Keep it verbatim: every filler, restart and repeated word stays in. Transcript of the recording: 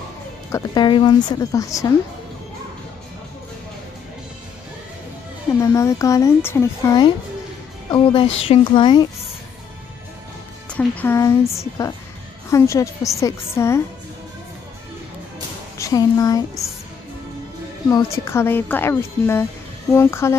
Got the berry ones at the bottom. And another garland, twenty-five. All their string lights, ten pounds. You've got hundred for six there. Chain lights, multicolour, you've got everything there. Warm colour.